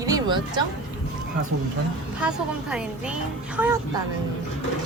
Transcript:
이름이 뭐였죠? 파소금탕? 파소금탕인데 혀였다는.